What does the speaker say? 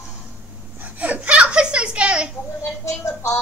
That was so scary. I'm entering the